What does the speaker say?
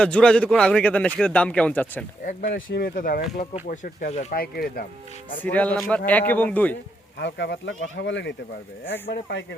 জোড়া যদি কোনো আগ্রহী ক্রেতা নেয়, সেক্ষেত্রে দাম কেমন চাচ্ছেন? একবারে সীমিত দাম, 1,65,000 পাইকারি দাম। সিরিয়াল নাম্বার 1 এবং 2। হালকা পাতলা কথা বলে নিতে পারবে, একবারে পাইকারি।